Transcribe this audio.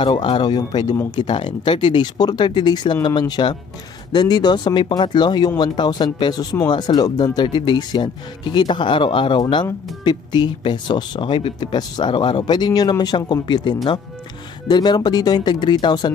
Araw-araw yung pwede mong kitain. 30 days, puro 30 days lang naman siya. Then dito sa may pangatlo, yung 1,000 pesos mo nga sa loob ng 30 days yan, kikita ka araw-araw ng 50 pesos. Okay, 50 pesos araw-araw. Pwede nyo naman siyang computein, no? Dahil meron pa dito yung tag 3,000.